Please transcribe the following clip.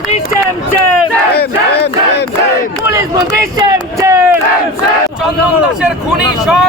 Same same. Police মন্ত্রী same same. চন্দন দাসের খুনি সব।